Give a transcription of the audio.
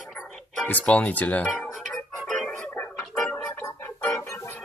Исполнителя.